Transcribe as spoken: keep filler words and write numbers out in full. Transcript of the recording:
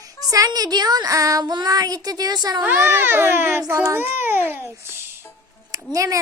Sen ne diyorsun? Aa, bunlar gitti diyor, sen onları öldür falan. Kılıç. Ne.